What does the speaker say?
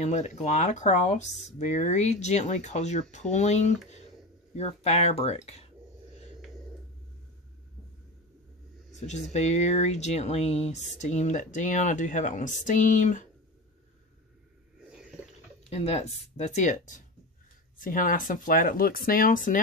And let it glide across very gently because you're pulling your fabric. So just very gently steam that down. I do have it on steam. And that's it. See how nice and flat it looks now? So now